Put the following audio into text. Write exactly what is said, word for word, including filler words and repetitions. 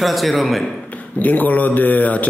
Frații români. Dincolo de acest